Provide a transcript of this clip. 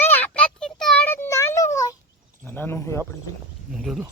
આપણાથી તો અડદ નાનું હોય. નાનું હોય આપણે જોજો.